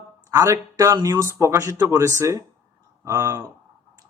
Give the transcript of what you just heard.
আরেকটা নিউজ প্রকাশিত করেছে।